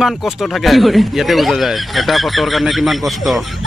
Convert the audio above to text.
কিমান কষ্ট থাকে ইয়াতে বুজা যায়, এটা ফটোৰ কাৰণে কিমান কষ্ট।